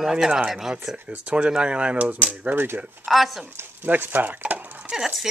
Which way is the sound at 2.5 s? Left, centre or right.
Right.